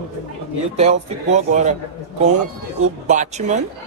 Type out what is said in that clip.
E o Theo ficou agora com o Batman.